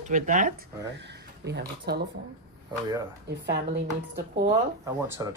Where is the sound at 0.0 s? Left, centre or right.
Right.